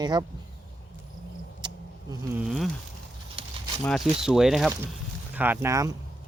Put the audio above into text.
ครับ มาสวยๆนะครับ ขาดน้ำ